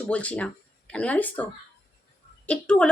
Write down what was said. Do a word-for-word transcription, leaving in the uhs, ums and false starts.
বলছি না। কেন জানিস তো? একটু হলেও।